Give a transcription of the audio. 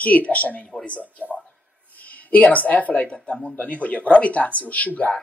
Két esemény horizontja van. Igen, azt elfelejtettem mondani, hogy a gravitációs sugár.